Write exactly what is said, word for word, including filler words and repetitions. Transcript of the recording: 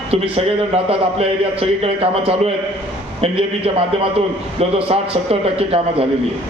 तुम्ही सगळेजण राहतात, आपल्या एरियात सगळीकडे कामं चालू आहेत. एमजेपीच्या माध्यमातून जवळजवळ साठ सत्तर टक्के कामं झालेली आहेत.